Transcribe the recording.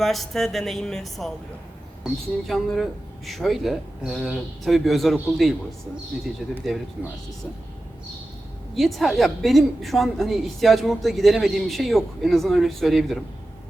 Üniversite deneyimi sağlıyor. Kampüsün imkanları şöyle, tabii bir özel okul değil burası. Neticede bir devlet üniversitesi. Yeter, ya benim şu an hani ihtiyacım olup da gideremediğim bir şey yok. En azından öyle söyleyebilirim.